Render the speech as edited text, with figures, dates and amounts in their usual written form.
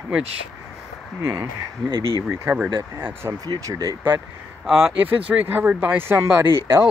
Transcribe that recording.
Which may be recovered at some future date. But if it's recovered by somebody else,